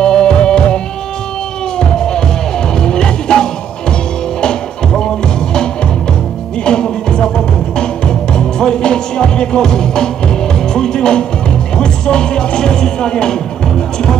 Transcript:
Leci tam! Powoli, nigdy o tobie nie zapomnę. Twoje piersi jak dwie kozy, twój tyłek błyszczący jak księżyc na niebie. Ci